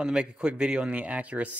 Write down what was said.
I want to make a quick video on the Accurasee